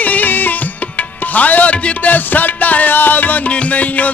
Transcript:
ہائے او جدے ساڈا آ ونج نہیں او۔